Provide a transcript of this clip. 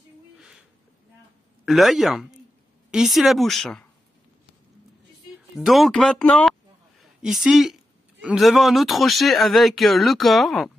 L'œil. Ici la bouche. Donc maintenant, ici, nous avons un autre rocher avec le corps.